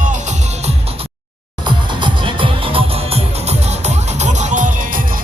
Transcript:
একেই বলে ফুটবলের।